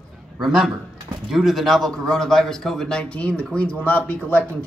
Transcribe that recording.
Remember, due to the novel coronavirus COVID-19, the Queens will not be collecting